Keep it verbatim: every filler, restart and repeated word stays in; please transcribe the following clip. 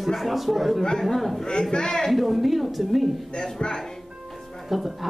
Some folk would have been Right. Amen. You don't need them to me. That's right. That's right. Because I